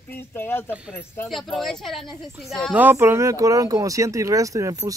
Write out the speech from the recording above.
Pista ya está prestando. Se aprovecha la necesidad. No, pero a mí me cobraron como 100 y resto y me puso.